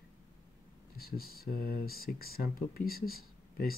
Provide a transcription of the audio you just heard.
This is 6 sample pieces based